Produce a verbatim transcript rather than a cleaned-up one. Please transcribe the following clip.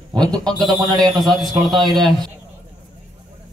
ಒಂದು ಅಂಕದ ಮುನ್ನಡೆಯನ್ನು ಸಾಧಿಸಿಕೊಳ್ತಾ ಇದೆ.